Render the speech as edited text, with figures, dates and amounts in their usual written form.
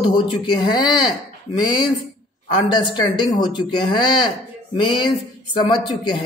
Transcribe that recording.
हो चुके हैं, मीन्स अंडरस्टैंडिंग हो चुके हैं, मीन्स समझ चुके हैं।